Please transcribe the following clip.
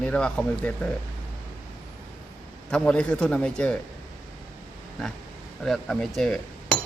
นี่เรียกว่า commutator ทั้งหมดนี้คือทุ่นอเมเจอร์ นะเรียกอเมเจอร์